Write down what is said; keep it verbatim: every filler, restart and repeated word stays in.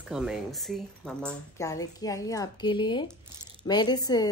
Coming. See, mama क्या लेके आई है आपके लिए? मेडिसिन.